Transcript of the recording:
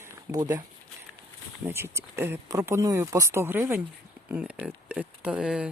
Буде. Значить, пропоную по 100 гривень.